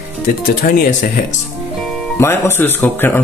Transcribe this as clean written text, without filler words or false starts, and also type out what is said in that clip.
The tiniest it is. My oscilloscope can